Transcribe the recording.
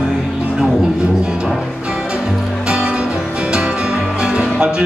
You know you're right. I